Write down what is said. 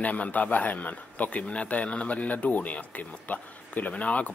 Enemmän tai vähemmän. Toki minä teen aina välillä duuniakin, mutta kyllä minä aika.